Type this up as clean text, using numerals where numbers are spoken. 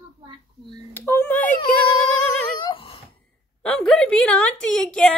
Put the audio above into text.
Oh my God. I'm gonna be an auntie again.